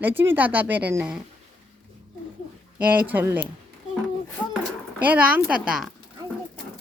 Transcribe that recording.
லட்சுமி தாத்தா பேர் என்ன? ஏய் சொல்லு. ஏ ராம் தாத்தா.